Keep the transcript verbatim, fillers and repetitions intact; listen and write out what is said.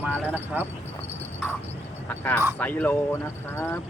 มาแล้วนะครับ อากาศไซโลนะครับ